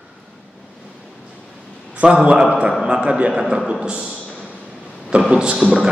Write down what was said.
Fahuwa abtar, maka dia akan terputus keberkahan.